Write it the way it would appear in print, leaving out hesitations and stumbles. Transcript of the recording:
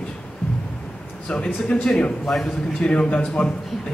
So it's a continuum. Life is a continuum. That's what the